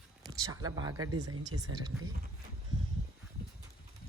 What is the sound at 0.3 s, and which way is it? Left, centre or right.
Speech, centre.